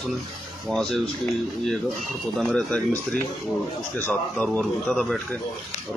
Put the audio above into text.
वहाँ से उसकी ये खरखोदा में रहता है एक मिस्त्री, वो उसके साथ दारू वारू पीता था बैठ के और।